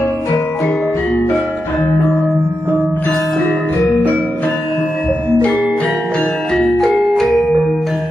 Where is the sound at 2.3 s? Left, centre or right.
Right.